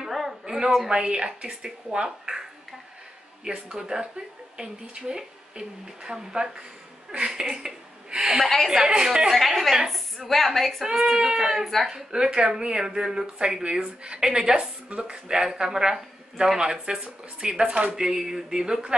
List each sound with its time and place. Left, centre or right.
0.1 s a sound: centre
0.8 s speech: centre
3.4 s a woman's voice: right
9.3 s a woman's voice: centre
10.8 s speech: centre
11.9 s speech: right
17.9 s speech: centre